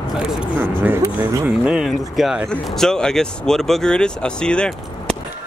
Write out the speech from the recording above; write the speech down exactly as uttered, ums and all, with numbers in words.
Oh man, man, oh man, this guy. So I guess Whataburger it is. I'll see you there.